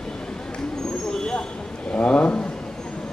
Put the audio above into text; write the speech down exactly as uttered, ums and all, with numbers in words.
ಆ?